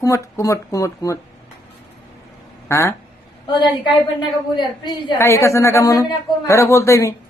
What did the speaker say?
कुमट कुमट कुमट कुमट. हा. हो दाजी, काही पण नका बोलू यार, प्लीज. काय कसं नका म्हणून? खरं बोलतोय मी.